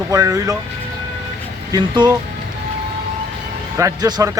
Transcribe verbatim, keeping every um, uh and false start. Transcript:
উপরে রইল। কিন্তু রাজ্য সরকার।